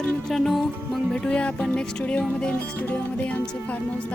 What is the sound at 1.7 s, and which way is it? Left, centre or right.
Speech, centre.